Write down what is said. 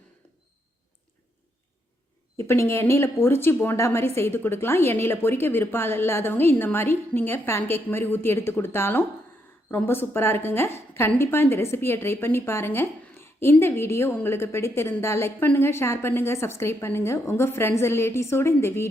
இப்போ நீங்கள் எண்ணெயில் பொரித்து போண்டா மாதிரி செய்து கொடுக்கலாம். எண்ணெயில் பொரிக்க விருப்பம் இல்லாதவங்க இந்த மாதிரி நீங்கள் பேன் கேக் மாதிரி ஊற்றி எடுத்து கொடுத்தாலும் ரொம்ப சூப்பராக இருக்குங்க. கண்டிப்பாக இந்த ரெசிபியை ட்ரை பண்ணி பாருங்கள். இந்த வீடியோ உங்களுக்கு பிடித்திருந்தால் லைக் பண்ணுங்கள், ஷேர் பண்ணுங்கள், சப்ஸ்கிரைப் பண்ணுங்கள். உங்கள் ஃப்ரெண்ட்ஸ் ரிலேட்டிவ்ஸோடு இந்த வீடியோ.